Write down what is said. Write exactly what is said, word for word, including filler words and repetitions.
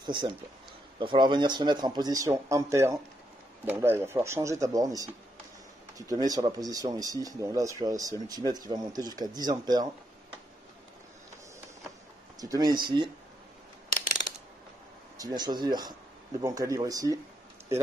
Très simple. Il va falloir venir se mettre en position ampère. Donc là, il va falloir changer ta borne ici. Tu te mets sur la position ici. Donc là, c'est un multimètre qui va monter jusqu'à dix ampères. Tu te mets ici. Tu viens choisir le bon calibre ici.